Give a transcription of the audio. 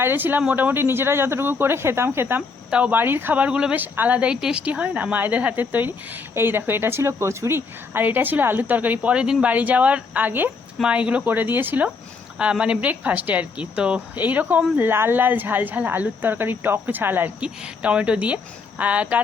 বাইরে ছিলাম, মোটামুটি নিজেরা যতটুকু করে খেতাম খেতাম, তাও বাড়ির খাবারগুলো বেশ আলাদাই টেস্টি হয় না, মায়েদের হাতের তৈরি। এই দেখো, এটা ছিল কচুরি আর এটা ছিল আলুর তরকারি। পরের দিন বাড়ি যাওয়ার আগে মা এগুলো করে দিয়েছিল, মানে ব্রেকফাস্টে আর কি। তো এইরকম লাল লাল ঝাল ঝাল আলুর তরকারি, টক ঝাল আর কি, টমেটো দিয়ে। কার।